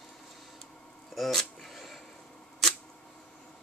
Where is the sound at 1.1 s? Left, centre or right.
Centre.